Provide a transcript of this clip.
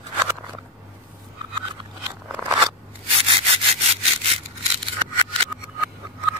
(no speech)